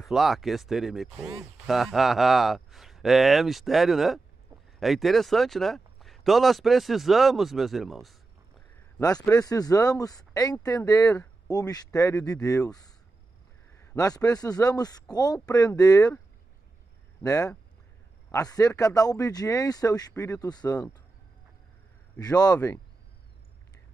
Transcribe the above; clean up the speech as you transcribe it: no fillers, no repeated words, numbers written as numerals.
É mistério, né? É interessante, né? Então nós precisamos, meus irmãos, nós precisamos entender o mistério de Deus. Nós precisamos compreender, né, acerca da obediência ao Espírito Santo. Jovem,